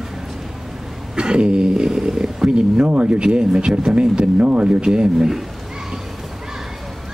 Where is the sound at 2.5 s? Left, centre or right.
Right.